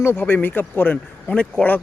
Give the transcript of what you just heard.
ভাবে মেকআপ করেন, অনেক কড়া।